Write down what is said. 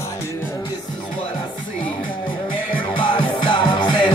This is what I see. Everybody stops and